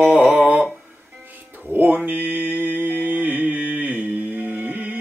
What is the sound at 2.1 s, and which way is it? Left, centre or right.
Mantra, right.